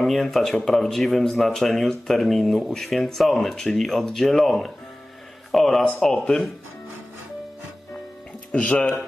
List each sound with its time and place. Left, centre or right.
0.0 s speech: centre
8.5 s speech: centre